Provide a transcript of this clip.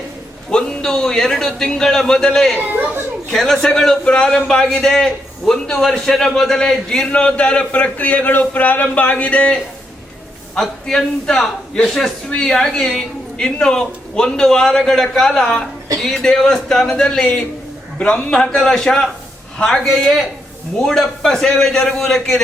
1-2 ತಿಂಗಳ ಮೊದಲೇ ಕೆಲಸಗಳು ಪ್ರಾರಂಭ ಆಗಿದೆ. ಒಂದು ವರ್ಷದ ಮೊದಲೇ ಜೀರ್ಣೋದ್ಧಾರ ಪ್ರಕ್ರಿಯೆಗಳು ಪ್ರಾರಂಭ ಆಗಿದೆ. ಅತ್ಯಂತ ಯಶಸ್ವಿಯಾಗಿ ಇನ್ನು ಒಂದು ವಾರಗಳ ಕಾಲ ಈ ದೇವಸ್ಥಾನದಲ್ಲಿ ಬ್ರಹ್ಮಕಲಶ ಹಾಗೆಯೇ ಮೂಡಪ್ಪ ಸೇವೆ ಜರುಗುವುದಕ್ಕಿದೆ.